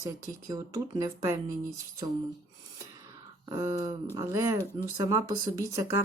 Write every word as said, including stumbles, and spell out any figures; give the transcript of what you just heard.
Тільки отут невпевненість в цьому. Е, Але, ну, сама по собі ця карта.